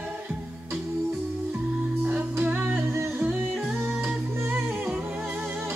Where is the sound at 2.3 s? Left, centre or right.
Right.